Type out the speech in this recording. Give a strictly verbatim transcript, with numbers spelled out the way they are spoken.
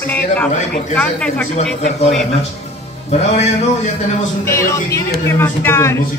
Siquiera por ahí, porque es el que nos iba a tocar toda la noche. Pero ahora ya no, ya tenemos un karaoke aquí, ya tenemos un poco de música.